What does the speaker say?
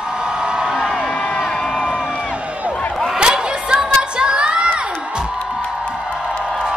Thank you so much, LA!